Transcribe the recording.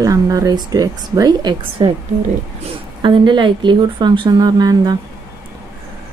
Lambda raise to x by x factorial. അതിന്റെ likelihood function എന്ന് പറഞ്ഞാൽ എന്താ?